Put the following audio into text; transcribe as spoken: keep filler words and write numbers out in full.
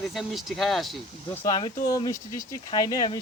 দিছে, মিষ্টি খাই আসি। দোস্ত, আমি তো মিষ্টি টিষ্টি খাই না আমি।